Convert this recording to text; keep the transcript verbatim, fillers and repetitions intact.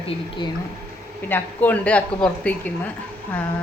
ഇരിക്കുകയാണ്. പിന്നെ അക്കുണ്ട്, അക്കു പുറത്തിരിക്കുന്നു.